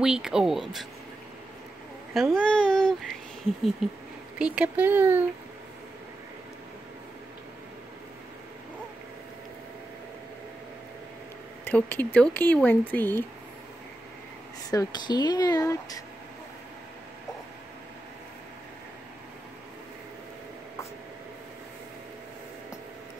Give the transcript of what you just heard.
Week old. Hello. Peekaboo. Tokidoki onesie. So cute.